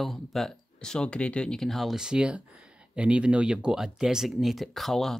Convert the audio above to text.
But it's all greyed out and you can hardly see it. And even though you've got a designated colour